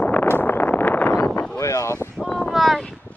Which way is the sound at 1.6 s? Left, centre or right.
Left.